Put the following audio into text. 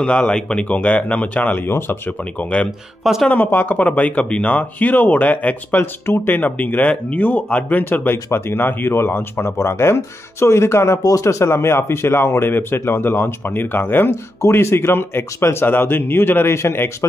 Like பண்ணிக்கோங்க, நம்ம சேனலையும் சப்ஸ்கிரைப் பண்ணிக்கோங்க. ஃபர்ஸ்ட்டாக நம்ம பார்க்க போகிற பைக் அப்படின்னா ஹீரோவோட எக்ஸ்பல்ஸ் 210 அப்படிங்கிற new adventure bikes பார்த்தீங்கன்னா ஹீரோ லான்ச் பண்ண போகிறாங்க. ஸோ இதுக்கான போஸ்டர்ஸ் எல்லாமே அஃபிஷியலாக அவங்களுடைய வெப்சைட்டில் வந்து லான்ச் பண்ணியிருக்காங்க. கூடிய சீக்கிரம் எக்ஸ்பல்ஸ், அதாவது நியூ ஜெனரேஷன் எக்ஸ்பல்ஸ்.